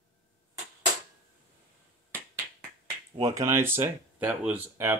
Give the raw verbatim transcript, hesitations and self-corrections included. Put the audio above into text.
What can I say? That was absolutely.